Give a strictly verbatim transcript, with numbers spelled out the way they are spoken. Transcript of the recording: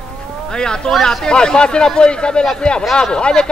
Hai, Antonia, atent! Hai, pasă înapoi, Isabela, cu ea, bravo! Haide.